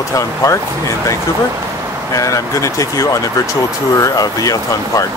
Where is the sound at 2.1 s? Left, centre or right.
Left.